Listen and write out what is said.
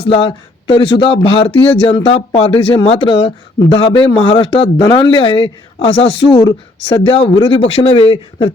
असला तरीसुद्धा भारतीय जनता पार्टीचे मात्र धाबे महाराष्ट्रात दणाणले आहे, असा सूर सध्या विरोधी पक्ष नव्हे तर.